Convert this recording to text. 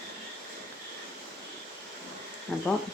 അപ്പോൾ.